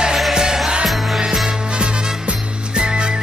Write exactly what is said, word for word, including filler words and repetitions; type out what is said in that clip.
Henry.